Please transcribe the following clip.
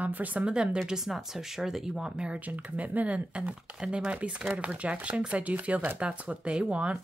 For some of them, they're just not so sure that you want marriage and commitment, and they might be scared of rejection, because I do feel that that's what they want.